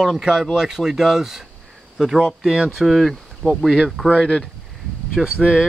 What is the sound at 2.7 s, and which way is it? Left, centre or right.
Speech, centre.